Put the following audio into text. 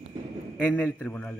En el Tribunal.